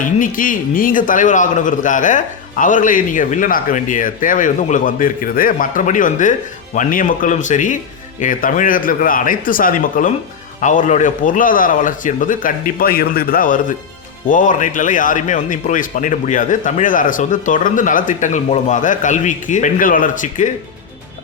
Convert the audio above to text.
இன்னைக்கு நீங்கள் தலைவர் ஆகணுங்கிறதுக்காக அவர்களை நீங்கள் வில்லனாக்க வேண்டிய தேவை வந்து உங்களுக்கு வந்து இருக்கிறது. மற்றபடி வந்து வன்னிய மக்களும் சரி, தமிழகத்தில் இருக்கிற அனைத்து சாதி மக்களும் அவர்களுடைய பொருளாதார வளர்ச்சி என்பது கண்டிப்பாக இருந்துக்கிட்டு தான் வருது. ஓவர் நைட்லலாம் யாருமே வந்து இம்ப்ரூவைஸ் பண்ணிட முடியாது. தமிழக அரசு வந்து தொடர்ந்து நலத்திட்டங்கள் மூலமாக கல்விக்கு, பெண்கள் வளர்ச்சிக்கு,